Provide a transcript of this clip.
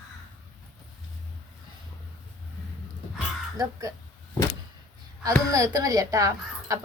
ഇതൊക്കെ അതൊന്നും നിർത്തണില്ല കേട്ടാ.